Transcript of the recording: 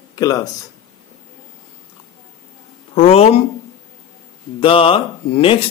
Class. From the next.